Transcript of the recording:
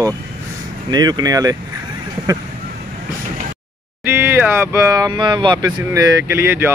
नहीं रुकने वाले जी। अब हम वापस के लिए जा।